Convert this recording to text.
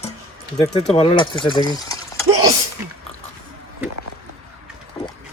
দেখতে তো ভালো লাগতেছে, দেখি।